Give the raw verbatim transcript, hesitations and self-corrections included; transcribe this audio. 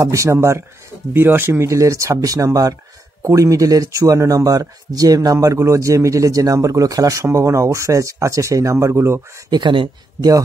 ছাব্বিশ নাম্বার, বিরাশি মিডিলের ছাব্বিশ নাম্বার, কুড়ি মিডিলের চুয়ান্ন নাম্বার। যে নাম্বারগুলো, যে মিডিলের যে নাম্বারগুলো খেলার সম্ভাবনা অবশ্যই আছে, সেই নাম্বারগুলো এখানে দেওয়া।